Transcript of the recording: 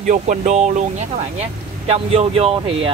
Vô quanh đô luôn nhé các bạn nhé. Trong vô vô thì.